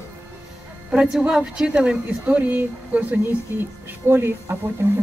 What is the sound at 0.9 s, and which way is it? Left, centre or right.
Speech, centre.